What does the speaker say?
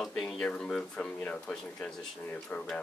Being a year removed from, coaching transition to a new program.